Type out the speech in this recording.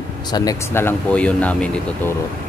Sa next na lang po yun namin ituturo.